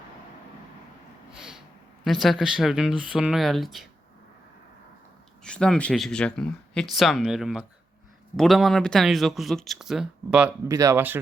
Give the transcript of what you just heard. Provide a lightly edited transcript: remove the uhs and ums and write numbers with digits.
Neyse arkadaşlar, videomuzun sonuna geldik. Şuradan bir şey çıkacak mı? Hiç sanmıyorum bak. Burada bana bir tane 109'luk çıktı. Bir daha başka.